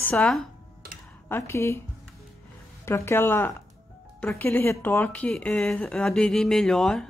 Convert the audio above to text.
Passar aqui para aquele retoque aderir melhor.